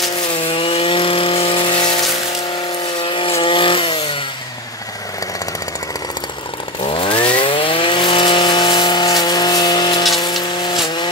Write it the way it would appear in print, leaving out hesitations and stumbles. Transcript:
(no speech)